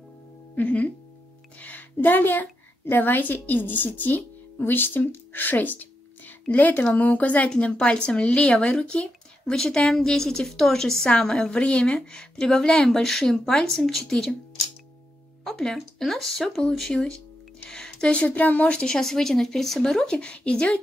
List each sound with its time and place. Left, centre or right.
0.6 s a woman's voice: left; by 14.3 s centre
15.4 s a woman's voice: centre
17.6 s music: centre
18.1 s speech: left
18.9 s a woman's voice: centre